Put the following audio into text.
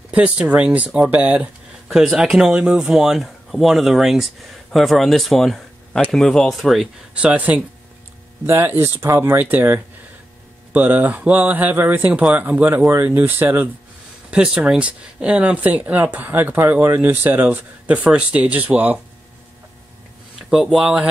Piston rings are bad because I can only move one of the rings. However, on this one, I can move all three. So I think that is the problem right there. But while I have everything apart, I'm going to order a new set of piston rings, and I'm thinking I could probably order a new set of the first stage as well. But while I